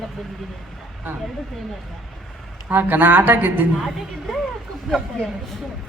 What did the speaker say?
ಬಂದಿದ್ದೀನಿ ಅಂತ. ಎರಡು ಸೇಮ್ ಅಲ್ವಾ? ಹಾಂ ಅಕ್ಕ, ನಾ ಆಟ ಗೆದ್ದೀನಿ. ಆಟ ಗೆದ್ರೆ ಕಪ್ ಗೆಲ್ತಾರೆ.